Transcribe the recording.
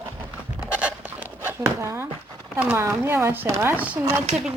Şurada. Tamam, yavaş yavaş. Şimdi açabiliriz.